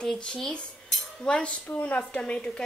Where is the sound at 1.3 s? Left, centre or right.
Left.